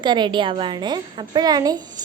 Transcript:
ഒക്കെ റെഡി ആവാണ്. അപ്പോഴാണ്.